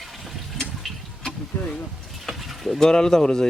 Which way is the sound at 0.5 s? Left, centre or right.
Centre.